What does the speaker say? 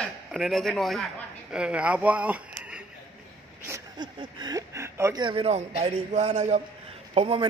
อันนี้ได้จักหน่อย เออ เอาพอเอา โอเคพี่น้อง ไปดีกว่านะครับ ผมว่าแม่น